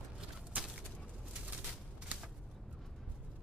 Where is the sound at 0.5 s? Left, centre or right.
Right.